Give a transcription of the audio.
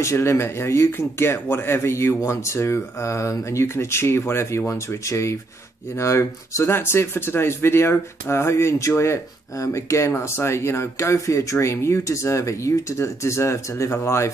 Your limit. You know, you can get whatever you want to, and you can achieve whatever you want to achieve. You know, so that's it for today's video. I hope you enjoy it. Again, like I say, you know, go for your dream. You deserve it. You deserve to live a life.